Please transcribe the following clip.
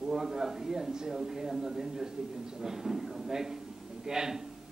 Walk up here and say, okay, I'm not interested in, so I go back again.